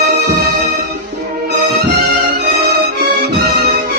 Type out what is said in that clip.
(no speech)